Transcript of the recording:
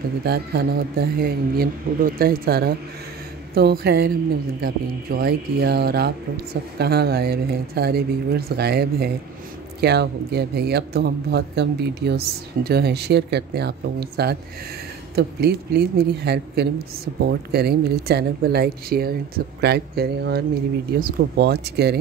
मज़ेदार खाना होता है, इंडियन फूड होता है सारा। तो खैर हमने उस दिन काफ़ी इंजॉय किया। और आप लोग सब कहाँ गायब हैं, सारे व्यूअर्स गायब हैं, क्या हो गया भाई? अब तो हम बहुत कम वीडियोस जो हैं शेयर करते हैं आप लोगों के साथ। तो प्लीज़ प्लीज़ मेरी हेल्प करें, मुझे सपोर्ट करें, मेरे चैनल को like share and subscribe करें और मेरी वीडियोस को वॉच करें।